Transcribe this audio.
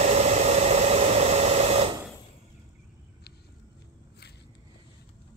(no speech)